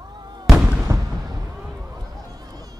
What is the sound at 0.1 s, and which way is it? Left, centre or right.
Fireworks, right.